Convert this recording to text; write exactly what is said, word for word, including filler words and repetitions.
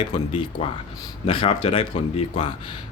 ผลดีกว่านะครับ จะได้ผลดีกว่า